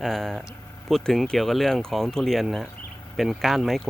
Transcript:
พูดถึงเกี่ยวกับเรื่องของทุเรียนนะเป็นก้านไม้ก